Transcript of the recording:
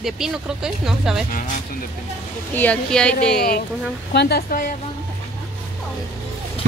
De pino creo que es, no, saber. Ajá, son de pino. Y aquí hay de... ¿Cuántas toallas vamos a comprar?